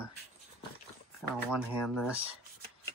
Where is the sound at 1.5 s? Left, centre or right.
Centre.